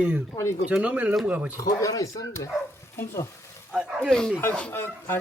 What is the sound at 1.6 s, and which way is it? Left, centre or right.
Speech, left.